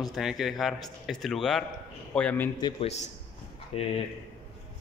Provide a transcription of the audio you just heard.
Vamos a tener que dejar este lugar. Obviamente, pues.